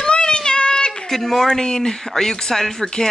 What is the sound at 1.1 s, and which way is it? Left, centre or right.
Speech, centre.